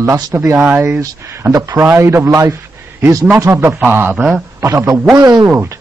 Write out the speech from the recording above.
Lust of the eyes and the pride of life is not of the Father, but of the world.